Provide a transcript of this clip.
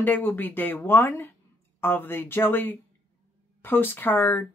Monday will be day one of the Gelli postcard